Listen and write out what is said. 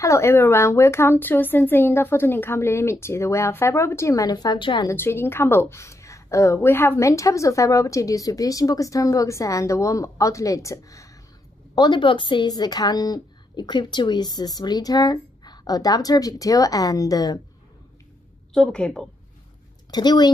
Hello everyone, welcome to Shenzhen Yingda Photonic Company Limited. We are fiber optic manufacturer and trading company. We have many types of fiber optic distribution box, term box, and warm outlet. All the boxes can equipped with splitter, adapter, pigtail, and drop cable. Today we